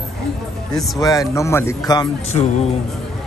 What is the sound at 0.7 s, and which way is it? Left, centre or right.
A man's voice, centre.